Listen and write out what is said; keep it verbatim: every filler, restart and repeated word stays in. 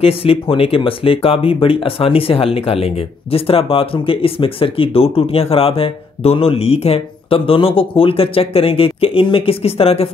के स्लिप होने के मसले का भी बड़ी आसानी से हल निकालेंगे। जिस तरह बाथरूम के इस मिक्सर की दो टूटियां खराब हैं, दोनों लीक हैं, तो अब दोनों को खोलकर चेक करेंगे कि इनमें किस किस तरह के।